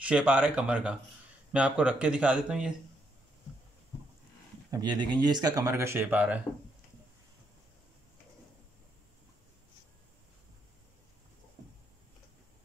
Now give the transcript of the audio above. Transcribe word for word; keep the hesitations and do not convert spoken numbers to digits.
Shape आ रहा है कमर का। मैं आपको रख के दिखा देता हूँ ये। अब ये देखें, ये इसका कमर का शेप आ रहा है।